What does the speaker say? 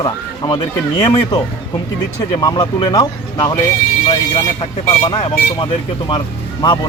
আমাদেরকে নিয়মিত হুমকি দিচ্ছে যে মামলা তুলে নাও, না হলে তোমরা এই গ্রামে থাকতে পারবা না এবং তোমাদেরকে তোমার মা বোন।